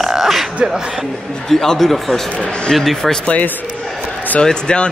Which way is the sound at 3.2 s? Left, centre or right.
Left.